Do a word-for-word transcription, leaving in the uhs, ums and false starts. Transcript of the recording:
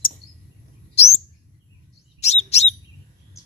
(no speech)